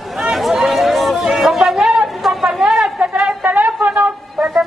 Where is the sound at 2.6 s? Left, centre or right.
Right.